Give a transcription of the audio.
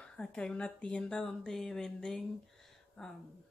Aquí hay una tienda donde venden.